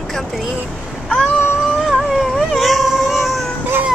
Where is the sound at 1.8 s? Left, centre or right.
Centre.